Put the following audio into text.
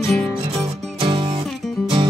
(no speech)